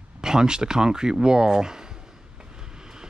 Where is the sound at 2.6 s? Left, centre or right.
Centre.